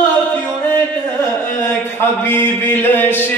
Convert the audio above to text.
وينك حبيبي ليش.